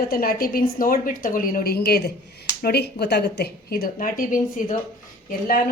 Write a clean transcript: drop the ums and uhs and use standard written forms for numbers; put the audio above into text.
ಮತ್ತು ನಾಟಿ ಬೀನ್ಸ್ ನೋಡ್ಬಿಟ್ಟು ತಗೊಳ್ಳಿ. ನೋಡಿ, ಹಿಂಗೆ ಇದೆ ನೋಡಿ, ಗೊತ್ತಾಗುತ್ತೆ. ಇದು ನಾಟಿ ಬೀನ್ಸ್. ಇದು ಎಲ್ಲಾನು.